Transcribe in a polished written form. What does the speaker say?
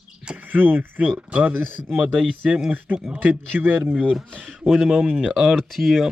Su gaz ısıtmada ise musluk tepki vermiyor. O zaman artıya.